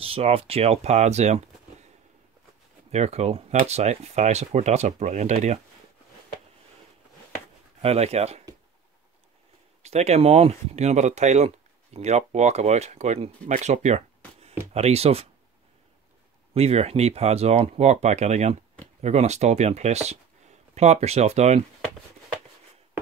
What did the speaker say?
Soft gel pads in. They're cool. That's thigh support, that's a brilliant idea. I like that. Stick them on, doing a bit of tiling. You can get up, walk about, go out and mix up your adhesive. Leave your knee pads on, walk back in again. They're going to still be in place. Plop yourself down.